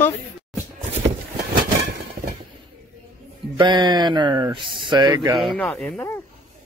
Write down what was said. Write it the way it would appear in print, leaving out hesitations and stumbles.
Banner Saga. Is the game not in there?